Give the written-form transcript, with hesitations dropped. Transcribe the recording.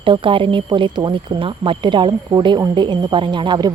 ഓട്ടോക്കാരനെ പോലെ തോന്നിക്കുന്ന മറ്റൊരാളും കൂടെ ഉണ്ട് എന്ന് പറഞ്ഞാണ് അവർ.